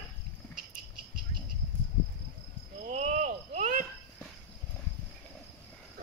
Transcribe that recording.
So, gut.